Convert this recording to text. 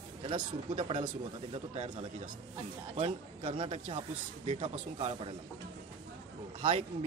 त्याला सुरकुत्या पडायला सुरू होतात एकदा तो तयार झाला की जास्त. पण कर्नाटकच्या हापूस देठापासून काळा पडायला लागतो. हा एक.